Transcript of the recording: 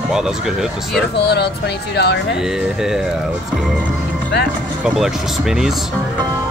Wow, that was a good hit to start. Beautiful little $22 hit. Yeah, let's go. Bet. A couple extra spinnies.